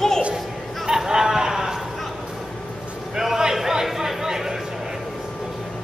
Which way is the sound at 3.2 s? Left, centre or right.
Centre.